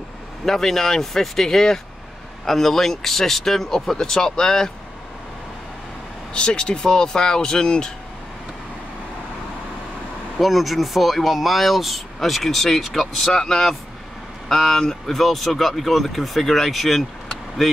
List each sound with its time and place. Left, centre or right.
0.5 s speech: centre
6.3 s speech: centre
10.4 s speech: centre